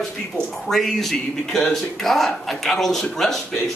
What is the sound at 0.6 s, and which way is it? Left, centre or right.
A man's voice, centre.